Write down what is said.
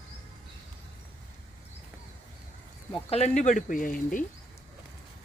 మొక్కలన్నీ పడిపోయాయండి.